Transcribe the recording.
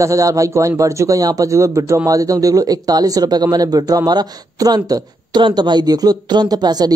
10,000 भाई कॉइन बढ़ चुका है। यहाँ पर जो है विड्रॉ मार देता हूँ, देख लो 41 रुपए का मैंने विड्रॉ मारा, तुरंत तुरंत भाई देख लो तुरंत पैसा।